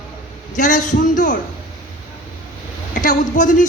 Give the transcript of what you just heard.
যারা সুন্দর একটা উদ্বোধনী।